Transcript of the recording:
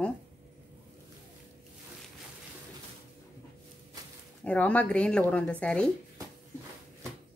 ராமா க்ரீனில் வரும் இந்த saree.